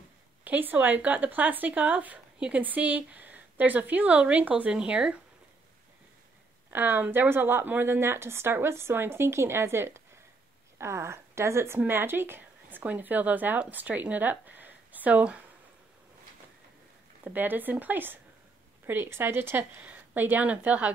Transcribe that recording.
Okay, so I've got the plastic off. You can see there's a few little wrinkles in here. There was a lot more than that to start with, so I'm thinking as it does its magic, it's going to fill those out and straighten it up. So the bed is in place. Pretty excited to lay down and feel how